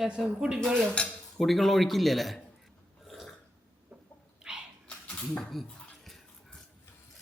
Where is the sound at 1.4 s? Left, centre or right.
Centre.